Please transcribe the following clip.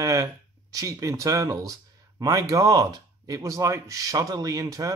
cheap internals, my God, it was like shoddily internal.